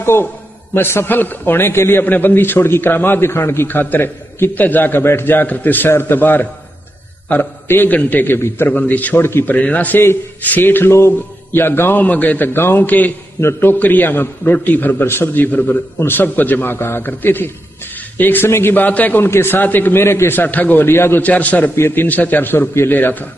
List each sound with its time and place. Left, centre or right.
0.0 s a man's voice: left
9.6 s a man's voice: centre